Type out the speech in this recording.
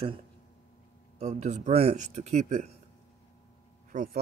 Of this branch to keep it from falling.